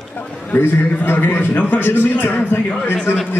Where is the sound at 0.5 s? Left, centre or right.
Left.